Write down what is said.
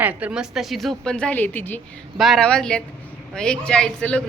तर मस्त अशी झोप पण झाली आहे तिची. 12 वाजल्यात. 1च्या आईचं लग्न.